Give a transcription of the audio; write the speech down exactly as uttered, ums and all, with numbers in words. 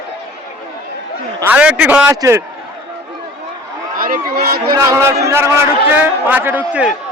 আরো একটি ঘোড়া আসছে। আরেকটি ঘোড়া আছে। সুজার ঘোড়া, সুজার ঘোড়া ঢুকছে, পাঁচে ঢুকছে।